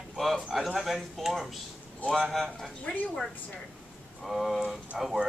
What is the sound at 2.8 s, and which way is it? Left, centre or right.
Speech, left.